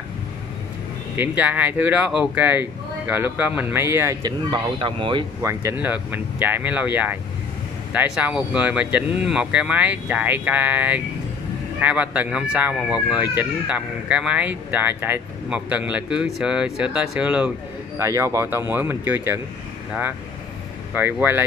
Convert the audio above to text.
Kiểm tra hai thứ đó ok rồi lúc đó mình mới chỉnh bộ tàu mũi hoàn chỉnh được, mình chạy mới lâu dài. Tại sao một người mà chỉnh một cái máy chạy 2-3 tuần không sao, mà một người chỉnh tầm cái máy chạy một tuần là cứ sửa tới sửa lui, là do bộ tàu mũi mình chưa chỉnh đó. Rồi quay lại.